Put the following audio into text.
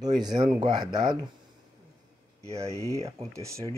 2 anos guardado. E aí aconteceu de